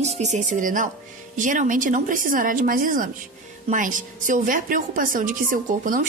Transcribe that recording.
Insuficiência adrenal, geralmente não precisará de mais exames. Mas, se houver preocupação de que seu corpo não